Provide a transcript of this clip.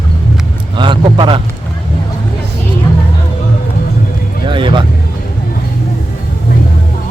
아, 꽃 봐라. 야, 얘 봐.